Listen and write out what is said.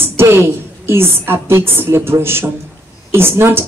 Day is a big celebration. It's not.